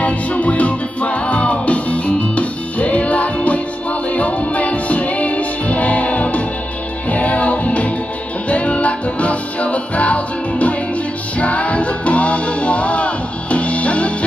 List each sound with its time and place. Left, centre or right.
0.0 s music: left